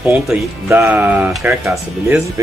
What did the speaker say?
Ponta aí da carcaça, beleza?